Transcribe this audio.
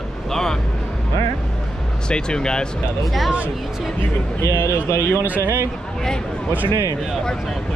All right. All right. Stay tuned, guys. Is that on YouTube? Yeah, it is, buddy. You want to say hey? Hey. What's your name? Harper.